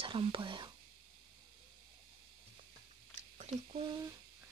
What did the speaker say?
잘 안 보여요. 그리고.